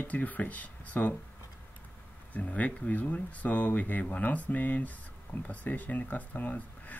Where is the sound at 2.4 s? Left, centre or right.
Left.